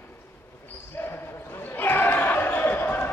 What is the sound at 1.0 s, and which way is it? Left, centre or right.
Basketball bounce, left.